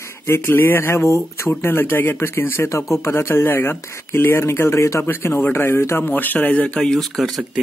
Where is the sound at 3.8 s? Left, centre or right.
Left.